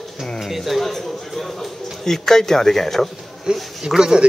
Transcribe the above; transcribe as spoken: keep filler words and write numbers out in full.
うん。一回転はできないでしょ。一回転はで。